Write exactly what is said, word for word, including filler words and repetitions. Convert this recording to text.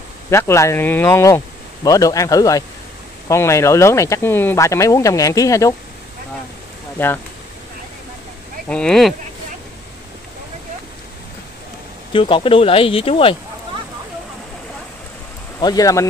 Rất là ngon luôn. Bữa được ăn thử rồi. Con này loại lớn này chắc ba trăm mấy bốn trăm ngàn ký hả chú? À, dạ. Ừ. Chưa cột cái đuôi lại gì chú ơi. Ủa vậy là mình.